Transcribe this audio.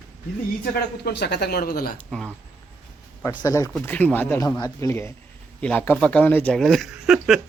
ಇಲ್ಲಿ ಈಚೆ ಕಡೆ ಕುತ್ಕೊಂಡು ಸಖತ್ತಾಗಿ ಮಾಡ್ಬೋದಲ್ಲ. ಹಾಂ, ಪಟ್ಸಲಲ್ಲಿ ಕುತ್ಕೊಂಡು ಮಾತಾಡೋ ಮಾತುಗಳಿಗೆ ಇಲ್ಲಿ ಅಕ್ಕಪಕ್ಕ ಮನೆ ಜಗಳ.